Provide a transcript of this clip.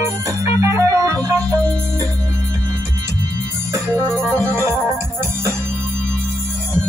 (no speech)